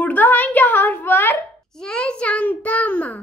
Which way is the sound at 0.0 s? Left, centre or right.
Left.